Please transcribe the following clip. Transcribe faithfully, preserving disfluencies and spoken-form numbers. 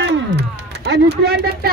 Ani tuan.